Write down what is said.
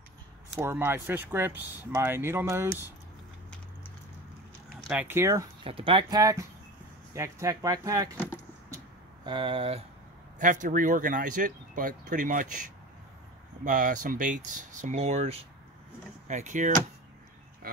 For my fish grips, my needle nose. Back here, got the backpack, YakAttack backpack. Have to reorganize it, but pretty much some baits, some lures back here.